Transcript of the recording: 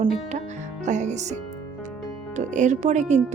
অনেকটা হয়ে গেছে। তো এরপরে কিন্তু।